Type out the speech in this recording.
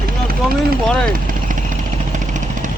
জমিন ভরে।